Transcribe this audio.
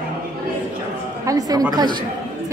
Hani senin kaş.